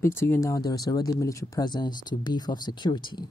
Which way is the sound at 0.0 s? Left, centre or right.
Centre.